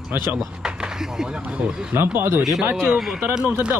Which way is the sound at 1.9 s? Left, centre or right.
Right.